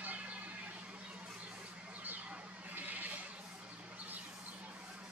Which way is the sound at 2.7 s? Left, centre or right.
Right.